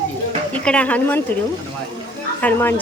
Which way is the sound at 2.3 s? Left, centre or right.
Centre.